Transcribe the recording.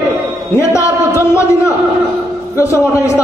नेताहरूको जन्मदिन यो सङ्गठन।